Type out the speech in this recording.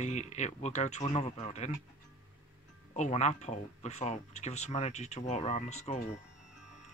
It will go to another building. Oh, an apple before to give us some energy to walk around the school.